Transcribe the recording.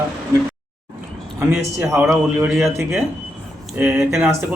আমি এসেছি হাওড়া উলুবেড়িয়া থেকে। এখানে আসতে কোনো।